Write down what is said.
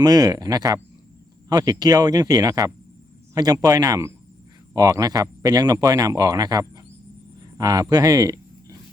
มื้อนะครับ เฮาสิเกี่ยวจังซี่นะครับ เฮาจังปล่อยน้ำ ออกนะครับ เป็นหยังต้องปล่อยน้ำออกนะครับ เพื่อให้